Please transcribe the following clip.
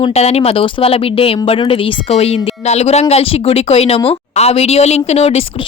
ఉంటదని మా దోస్తు వాళ్ళ బిడ్డ ఎంబడుండి తీసుకుపోయింది. నలుగురం కలిసి గుడికి పోయినాము. ఆ వీడియో లింక్ ను డిస్క్రిప్షన్.